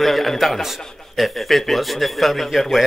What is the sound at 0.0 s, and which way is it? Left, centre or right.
A man's voice, centre.